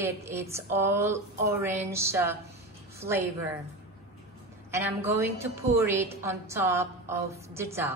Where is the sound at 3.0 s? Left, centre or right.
Right.